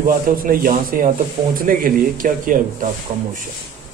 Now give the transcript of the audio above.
बात है, उसने यहां से यहां तक पहुंचने के लिए क्या किया है बेटा आपका मोशन।